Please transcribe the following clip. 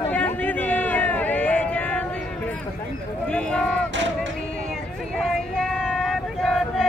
چند دی آوے چاندنی۔